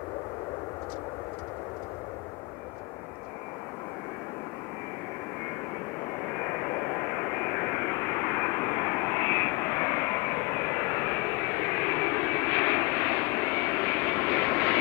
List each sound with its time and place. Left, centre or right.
6.4 s vehicle: left